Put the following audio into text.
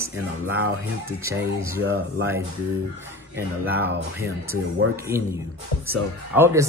And allow him to change your life, dude, and allow him to work in you. So I hope this